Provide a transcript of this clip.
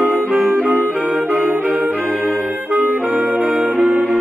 (no speech)